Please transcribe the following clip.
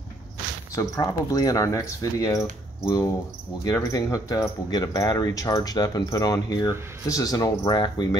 So probably in our next video, we'll get everything hooked up. We'll get a battery charged up and put on here. This is an old rack we made.